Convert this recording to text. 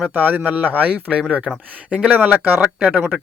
സമയത്ത് ആദ്യം നല്ല ഹൈ ഫ്ലെയിമിൽ വെക്കണം, എങ്കിലേ നല്ല കറക്റ്റായിട്ട് അങ്ങോട്ട്.